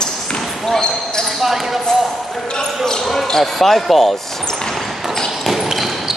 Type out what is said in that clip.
Everybody get a ball. All right, 5 balls.